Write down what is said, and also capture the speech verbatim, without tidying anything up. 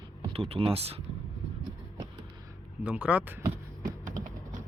Тут у нас домкрат.